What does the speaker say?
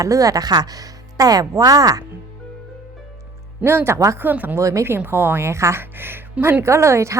เลือดอะค่ะ แต่ว่า เนื่องจากว่าเครื่องสังเวยไม่เพียงพอไงคะ มันก็เลยท